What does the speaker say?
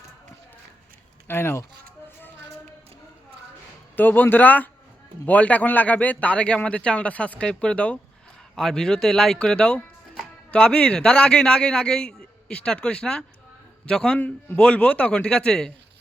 এই নাও। তো বন্ধুরা, বলটা এখন লাগাবে, তার আগে আমাদের চ্যানেলটা সাবস্ক্রাইব করে দাও আর ভিডিওতে লাইক করে দাও। তো আবির দাঁড়া, আগেই না, আগেই না, আগেই স্টার্ট করিস না, যখন বলবো তখন, ঠিক আছে?